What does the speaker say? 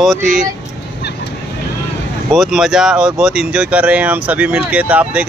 बहुत मज़ा और बहुत इंजॉय कर रहे हैं हम सभी मिलके। तो आप देख।